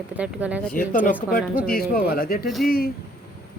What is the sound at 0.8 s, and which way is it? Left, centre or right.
Speech, left.